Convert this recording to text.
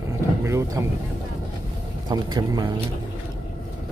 ไม่รู้ทำเข็มมา